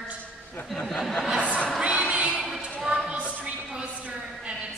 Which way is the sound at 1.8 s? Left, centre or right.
Right.